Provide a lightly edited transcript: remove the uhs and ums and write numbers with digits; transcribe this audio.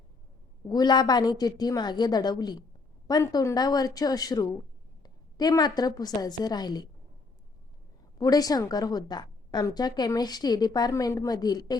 गुलाबाने चिठ्ठी मागे दडवली, पण तोंडावरचे अश्रू ते मात्र पुसायचे राहिले. पुढे शंकर होता. आमच्या केमिस्ट्री डिपार्टमेंटमधील एक.